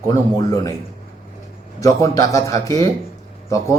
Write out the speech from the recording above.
কোনো মূল্য নেই। যখন টাকা থাকে তখন।